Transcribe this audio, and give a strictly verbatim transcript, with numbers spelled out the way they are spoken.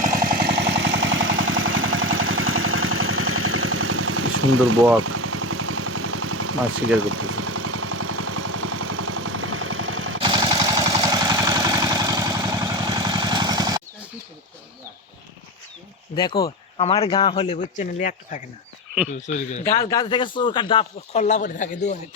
কি সুন্দর বক মাছ শিকার করতেছে। দেখো আমার গা হলে বুঝছেন, হলে একটা থাকে না, গাছ গাছ থেকে চোখ আর ডাব খোল্লা পড়ে থাকে দুয়ারে।